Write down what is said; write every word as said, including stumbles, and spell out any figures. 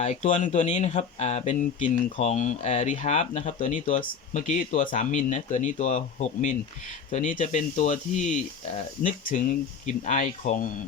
อีกตัวหนึ่งตัวนี้นะครับอ่าเป็นกลิ่นของรีฮาบนะครับ ตัวนี้ตัวเมื่อกี้ตัว สาม มิลนะตัวนี้ตัว หก มิล ตัวนี้จะเป็นตัวที่ นึกถึงกลิ่นอายของ